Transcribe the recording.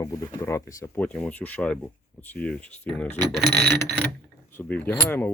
Буде впиратися. Потім оцю шайбу оцією частиною з виборкою сюди вдягаємо.